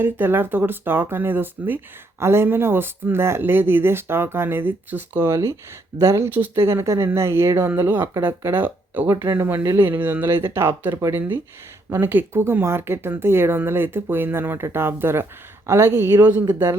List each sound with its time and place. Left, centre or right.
0.0 s speech: right